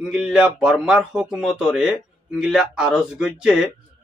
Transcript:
íngilla Bormar hókumotore íngilla aros goijjé,